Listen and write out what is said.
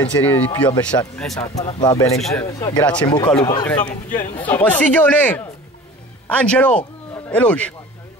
Inserire di più avversari. Esatto. Va bene, grazie, in bocca al lupo. Postiglione! Angelo! Veloce!